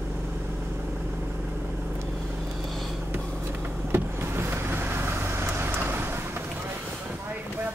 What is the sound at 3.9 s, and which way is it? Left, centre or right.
Vehicle, right.